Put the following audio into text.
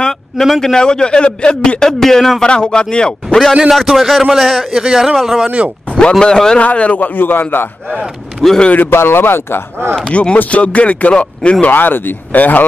Nimanka naagojo elab edbiyeenahan faraha ku qaadniyow. Waryaa, nin naagtu way khayr ma lehe, iqiyaarnima la rabaa niyow. War madaxweynaha adeer Yugandha wuxuu yidhi baarlamaanka ma soo geli karo nin mucaaradi ee.